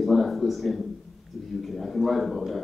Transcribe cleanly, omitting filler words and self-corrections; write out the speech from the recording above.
When I first came to the UK. I can write about that.